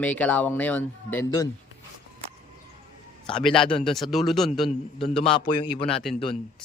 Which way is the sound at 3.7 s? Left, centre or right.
Centre.